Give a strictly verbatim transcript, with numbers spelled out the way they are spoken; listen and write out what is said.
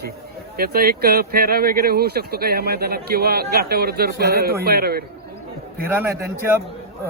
त्याचा एक फेरा वगैरे होऊ शकतो का या मैदानात किंवा घाटावर जर शर्यत होईल. पायरा वगैरे? फेरा नाही, त्यांच्या.